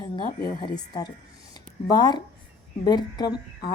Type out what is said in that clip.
వ్యవహరిస్తారు. బార్ బెర్ట్రమ్.